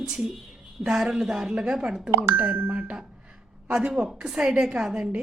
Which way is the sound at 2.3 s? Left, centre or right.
Right.